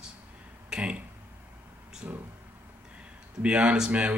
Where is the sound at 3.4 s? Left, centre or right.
Right.